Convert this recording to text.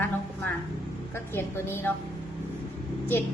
น้องกุมารก็เขียนตัวนี้เนาะ 7